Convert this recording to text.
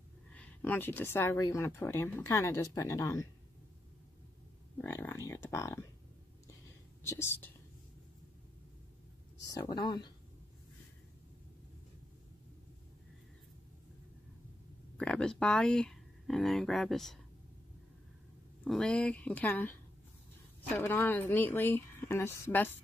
And once you decide where you want to put him, I'm kind of just putting it on right around here at the bottom. Just sew it on. Grab his body and then grab his leg and kind of sew it on as neatly and as best.